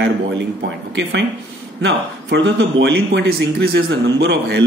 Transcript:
Boiling point. Okay, fine. Now further, the boiling point is increased as the number of